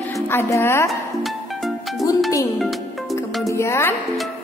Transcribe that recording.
Ada gunting, kemudian.